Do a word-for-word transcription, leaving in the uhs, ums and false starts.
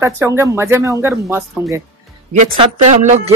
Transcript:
अच्छे होंगे, मजे में होंगे और मस्त होंगे। ये छत पे हम लोग।